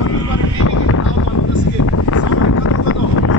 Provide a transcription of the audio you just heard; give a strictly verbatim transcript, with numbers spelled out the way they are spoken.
اگلی وار ٹی وی تے بٹھاؤ، تہانوں دسیے۔ سامنے کدوں کدوں۔